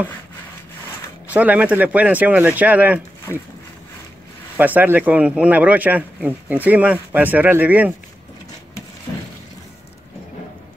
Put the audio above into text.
Solamente le pueden hacer una lechada y pasarle con una brocha encima para cerrarle bien.